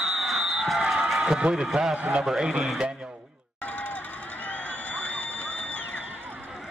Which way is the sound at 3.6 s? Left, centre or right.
Left.